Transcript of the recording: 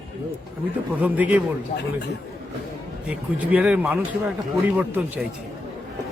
আমি তো প্রথম থেকেই বলেছি যে কুচবিহারের মানুষ এবার একটা পরিবর্তন চাইছে।